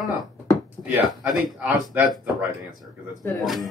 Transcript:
Don't know. Yeah, I think honestly, that's the right answer because it's more.